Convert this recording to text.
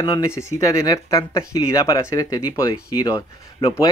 No necesita tener tanta agilidad para hacer este tipo de giros. Lo puede